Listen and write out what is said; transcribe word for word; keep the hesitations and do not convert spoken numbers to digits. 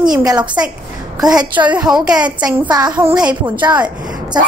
豔嘅綠色，佢係最好嘅淨化空氣盆栽。就。